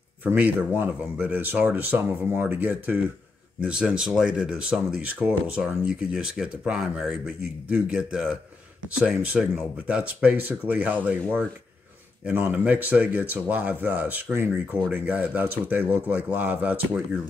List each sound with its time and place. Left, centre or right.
0.2 s speech: right
3.6 s speech: centre
7.2 s speech: right
12.3 s speech: right